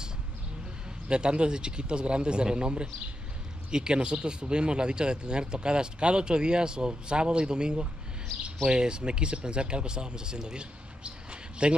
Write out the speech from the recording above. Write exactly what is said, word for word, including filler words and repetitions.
De tantos de chiquitos grandes de renombre, y que nosotros tuvimos la dicha de tener tocadas cada ocho días o sábado y domingo, pues me quise pensar que algo estábamos haciendo bien. Tengo